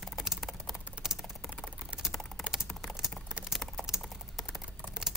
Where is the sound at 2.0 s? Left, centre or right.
Centre.